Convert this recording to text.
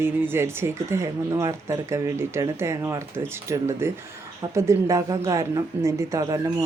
എന്ന് വിചാരിച്ചേക്ക് തേങ്ങ ഒന്ന് വറുത്തരക്കാൻ വേണ്ടിയിട്ടാണ് തേങ്ങ വറുത്ത് വെച്ചിട്ടുള്ളത്. അപ്പോൾ ഇത് ഉണ്ടാക്കാൻ കാരണം എന്റെ താത്താന്റെ.